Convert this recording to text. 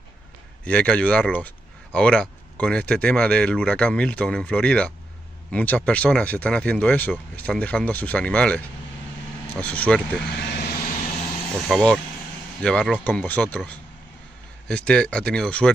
Y hay que ayudarlos. Ahora, con este tema del huracán Milton en Florida, muchas personas están haciendo eso, están dejando a sus animales a su suerte. Por favor, llevarlos con vosotros. Este ha tenido suerte.